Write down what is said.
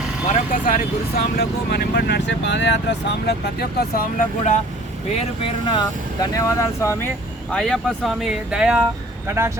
మరొకసారి గురుస్వాములకు, మన వెంబడి నడిచే పాదయాత్ర స్వాములకు, ప్రతి ఒక్క స్వాములకు కూడా పేరు పేరున ధన్యవాదాలు స్వామి. అయ్యప్ప స్వామి దయా కటాక్ష.